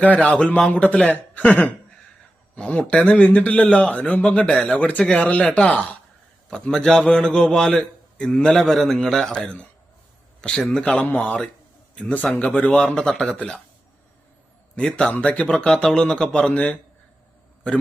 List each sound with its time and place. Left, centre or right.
0.0 s speech: left
5.4 s speech: centre
5.6 s speech: left
6.5 s a man's voice: centre
8.5 s a man's voice: centre
10.8 s speech: centre
13.3 s speech: left
14.8 s speech: centre
16.5 s speech: left